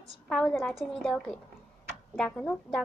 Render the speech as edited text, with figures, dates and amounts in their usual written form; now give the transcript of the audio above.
Pauză la acest videoclip. Dacă nu, dacă